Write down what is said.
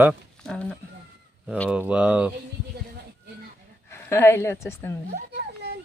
అవును. ఓ wow. Oil వచ్చేస్తుంది.